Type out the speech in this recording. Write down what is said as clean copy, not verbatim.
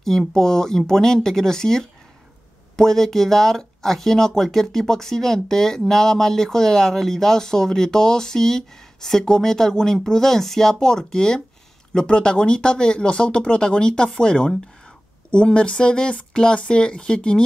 Imponente, quiero decir, puede quedar ajeno a cualquier tipo de accidente, nada más lejos de la realidad, sobre todo si se comete alguna imprudencia, porque los autos protagonistas fueron un Mercedes clase G500.